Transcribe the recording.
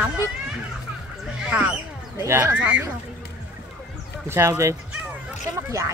Không biết. Để Dạ. Là sao anh biết không? Sao chị? Cái mất dạy.